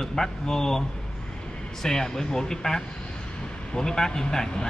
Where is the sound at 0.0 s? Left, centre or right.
Centre.